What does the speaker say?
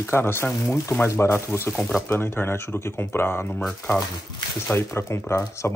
E, cara, sai muito mais barato você comprar pela internet do que comprar no mercado. Você sair pra comprar sabonete.